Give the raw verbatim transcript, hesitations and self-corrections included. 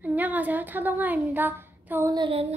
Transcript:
안녕하세요, 차동아입니다. 자, 오늘은